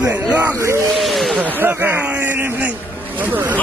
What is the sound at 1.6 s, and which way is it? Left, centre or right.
Speech, right.